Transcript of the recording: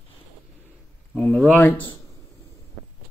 On the right.